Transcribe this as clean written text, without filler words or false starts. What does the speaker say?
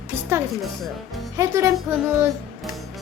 비슷하게 생겼어요. 헤드램프는.